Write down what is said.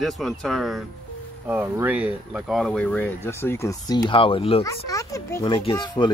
This one turned red, like all the way red, just so you can see how it looks when it gets fully.